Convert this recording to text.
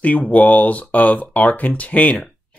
the walls of our container.